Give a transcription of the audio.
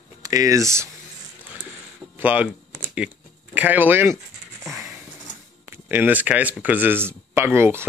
Is plug your cable in this case, because there's bugger all